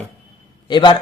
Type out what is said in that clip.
এবার।